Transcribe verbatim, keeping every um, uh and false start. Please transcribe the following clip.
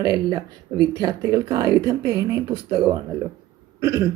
എല്ലാം. വിദ്യാർത്ഥികൾക്ക് ആയുധം പേനയും പുസ്തകവുമാണല്ലോ.